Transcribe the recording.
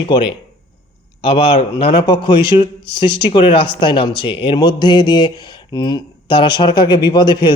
করে, আবার নানা পক্ষ ইস্যু সৃষ্টি করে রাস্তায় নামছে। এর মধ্যে দিয়ে তারা সরকারকে বিপদে।